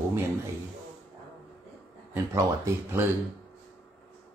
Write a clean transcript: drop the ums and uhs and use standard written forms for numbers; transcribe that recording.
មានអីមានផ្លូវអាទិសភ្លើង។